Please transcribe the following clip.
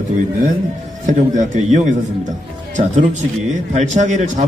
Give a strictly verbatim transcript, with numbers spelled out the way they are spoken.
있는 세종대학교 이용희 선수입니다. 자, 두루치기 발차기를 잡.